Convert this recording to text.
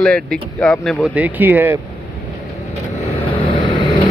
आपने वो देखी है।